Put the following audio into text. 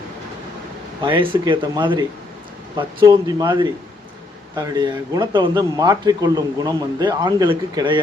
வயசுக்கு ஏற்ற மாதிரி பச்சோந்தி மாதிரி தன்னுடைய குணத்தை வந்து மாற்றிக்கொள்ளும் குணம் வந்து ஆண்களுக்கு கிடையாது.